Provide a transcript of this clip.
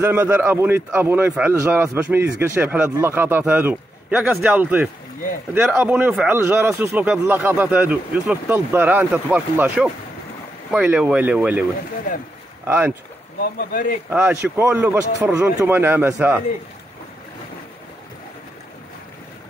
ما دار abonner abonner يفعل الجرس باش ما يزكلش بحال هاد اللقطات هادو. ياك اسيدي عبد اللطيف، دير abonner وفعل الجرس يوصلوك هاد اللقطات هادو، يوصلوك حتى للدار. ها انت تبارك الله، شوف ويلي ويلي ويلي ويلي، ها انت اللهم بارك. هادشي كله باش تفرجوا نتوما نعمس. ها.